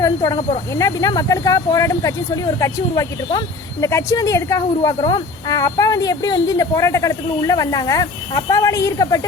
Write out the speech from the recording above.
வந்து தொடங்க போறோம். என்ன அப்படின்னா, மக்களுக்காக போராடும் கட்சின்னு சொல்லி ஒரு கட்சி உருவாக்கிட்டு இருக்கோம். இந்த கட்சி வந்து எதுக்காக உருவாக்குறோம், அப்பா வந்து எப்படி வந்து இந்த போராட்ட களத்துக்குள்ள உள்ள வந்தாங்க, அப்பாவால ஈர்க்கப்பட்டு